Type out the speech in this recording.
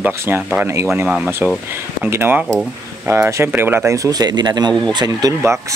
Box niya, baka naiwan ni mama. So, ang ginawa ko, syempre wala tayong susi, hindi natin mabubuksan yung toolbox.